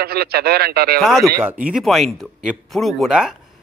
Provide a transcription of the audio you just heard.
చదవరంటారు. కాదు కాదు, ఇది పాయింట్. ఎప్పుడు కూడా.